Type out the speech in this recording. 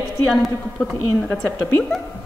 Die an den Glykoproteinrezeptor binden.